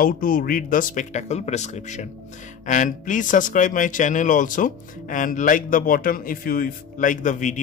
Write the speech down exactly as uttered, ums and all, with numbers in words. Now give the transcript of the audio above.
How to read the spectacle prescription. And please subscribe my channel also and like the bottom if you if like the video.